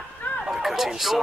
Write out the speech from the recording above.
The cut inside.